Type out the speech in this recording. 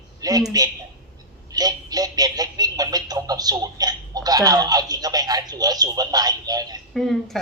เลขเด่น เลขเด่นเลขวิ่งมันไม่ตรงกับสูตรไงมันก็เอายิงเข้าไปหาสูตรสูตรมันมาอยู่แล้วไง ค่ะ